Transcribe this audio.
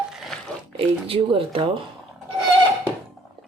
एकजीव करता.